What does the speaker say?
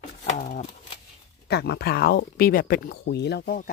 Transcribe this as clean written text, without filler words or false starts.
กากมะพร้าวมีแบบเป็นขุยแล้วก็